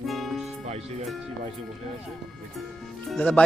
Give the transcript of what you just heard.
22-এ যাচ্ছি, 22-এ বসে আছে। দাদা।